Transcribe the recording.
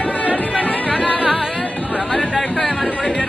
गाना आ रहा है और हमारे डायरेक्टर हमारे बड़े भैया।